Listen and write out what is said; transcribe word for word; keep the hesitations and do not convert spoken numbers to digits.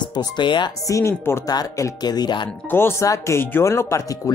Postea sin importar el que dirán, cosa que yo en lo particular